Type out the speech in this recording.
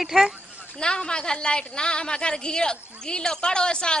है? ना हमारे घर लाइट ना, हमारे घर गीलो पड़ो है।